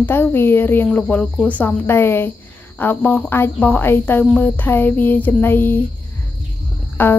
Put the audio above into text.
ទៅវារៀងរវល់គួរសមដែរ បោះអាចបោះអីទៅមើលថែវាចំណី។